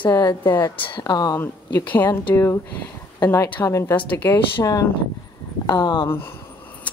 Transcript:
Said that you can do a nighttime investigation.